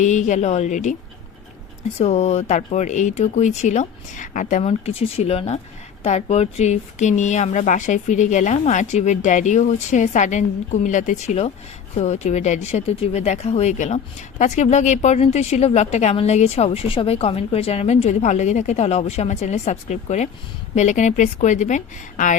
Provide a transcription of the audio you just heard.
গেল already. So তারপর এইটুকুই ছিল, আর তেমন কিছু ছিল না। তারপর ট্রিপকে নিয়ে আমরা বাসায় ফিরে গেলাম। আর ট্রিপের ড্যাডিও হচ্ছে সাডেন কুমিল্লাতে ছিল, তো ট্রিপের ড্যাডির সাথে ট্রিপের দেখা হয়ে গেল। তো আজকে ব্লগ এই পর্যন্তই ছিল। ব্লগটা কেমন লেগেছে অবশ্যই সবাই কমেন্ট করে জানাবেন। যদি ভালো লেগে থাকে তাহলে অবশ্যই আমার চ্যানেলে সাবস্ক্রাইব করে বেল আইকনে প্রেস করে দিবেন। আর